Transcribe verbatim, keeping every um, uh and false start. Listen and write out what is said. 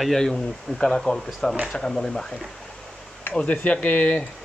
Ahí hay un, un caracol que está machacando la imagen. Os decía que.